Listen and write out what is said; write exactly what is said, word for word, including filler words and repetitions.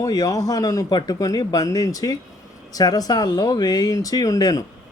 యోహానును పట్టుకొని బంధించి చెరసాలలో వేయించి ఉండెను.